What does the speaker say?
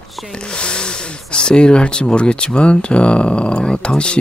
세일을 할지 모르겠지만, 자, 당시.